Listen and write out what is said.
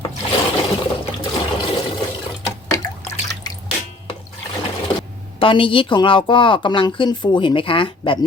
ตอนนี้ยีสต์ของเราก็กำลังขึ้นฟูเห็นไหมคะ แบบ